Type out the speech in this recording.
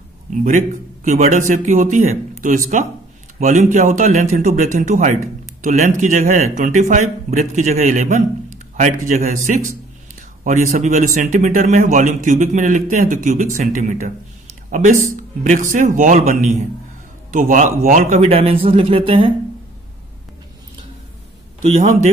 Brick cuboidal shape की होती है तो इसका वॉल्यूम क्या होता है, length into breadth into height. तो लेंथ की जगह है 25, ब्रेथ की जगह 11, हाइट की जगह है 6, और ये सभी वैल्यू सेंटीमीटर में है, वॉल्यूम क्यूबिक में लिखते हैं तो क्यूबिक सेंटीमीटर। अब इस ब्रिक से वॉल बननी है तो वॉल का भी डायमेंशन लिख लेते हैं। तो यहां हम देख